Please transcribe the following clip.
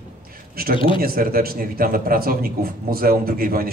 Szczególnie serdecznie witamy pracowników Muzeum II Wojny.